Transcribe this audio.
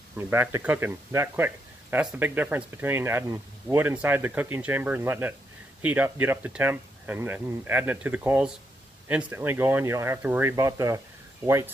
You're back to cooking that quick. That's the big difference between adding wood inside the cooking chamber and letting it heat up, get up to temp, and adding it to the coals. Instantly going. You don't have to worry about the white